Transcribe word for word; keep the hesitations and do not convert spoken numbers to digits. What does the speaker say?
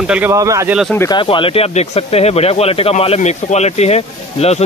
Quintal के भाव में आज ये लहसुन बिका है। क्वालिटी आप देख सकते हैं, बढ़िया क्वालिटी का माल है, मिक्स क्वालिटी है लहसुन।